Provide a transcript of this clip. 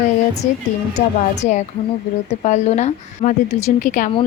হয়ে গেছে, 3টা বাজে, এখনও বেরোতে পারলো না। আমাদের দুজনকে কেমন।